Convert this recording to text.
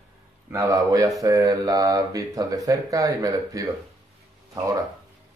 Nada, voy a hacer las vistas de cerca y me despido. Hasta ahora.